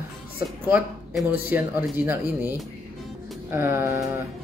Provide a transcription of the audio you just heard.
Scott Emulsion original ini.